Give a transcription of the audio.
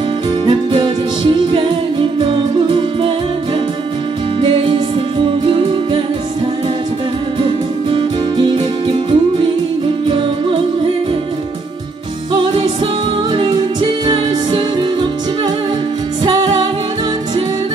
남겨진 시간이 너무 많아. 내 인생 모두가 사라져가도 이 느낌 우리는 영원해. 어디서 오는지 알 수는 없지만 사랑은 언제나.